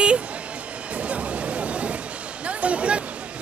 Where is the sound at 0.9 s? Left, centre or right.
Right.